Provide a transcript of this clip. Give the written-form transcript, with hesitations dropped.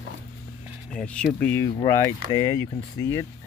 It should be right there. You can see it.